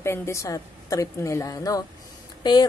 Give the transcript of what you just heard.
Depende sa trip nila, no? Pero,